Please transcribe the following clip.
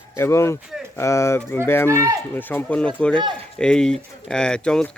এবং ব্যায়াম সম্পন্ন করে এই চমৎকার।